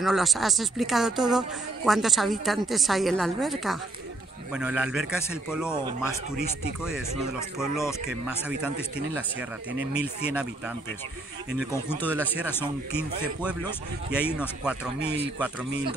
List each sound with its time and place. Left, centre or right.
0.0 s a man's voice: centre
7.3 s speech: centre
8.3 s a man's voice: centre
11.7 s a man's voice: centre
15.0 s speech: right